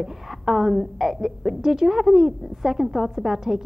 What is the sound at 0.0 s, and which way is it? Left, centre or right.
A woman's voice, centre.